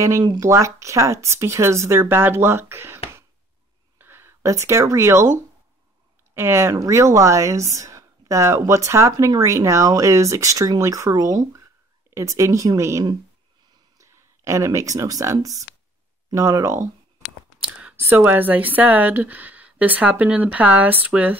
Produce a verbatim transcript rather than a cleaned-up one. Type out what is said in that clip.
Banning black cats because they're bad luck. Let's get real and realize that what's happening right now is extremely cruel, it's inhumane, and it makes no sense. Not at all. So as I said, this happened in the past with